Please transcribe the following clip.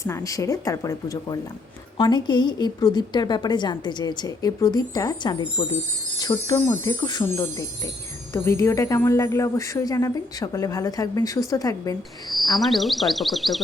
স্নান সেরে তারপরে পুজো করলাম। অনেকেই এই প্রদীপটার ব্যাপারে জানতে চেয়েছে। এই প্রদীপটা চাঁদের প্রদীপ, ছোট্টর মধ্যে খুব সুন্দর দেখতে। তো ভিডিওটা কেমন লাগলো অবশ্যই জানাবেন। সকলে ভালো থাকবেন, সুস্থ থাকবেন। আমারও গল্প করতে।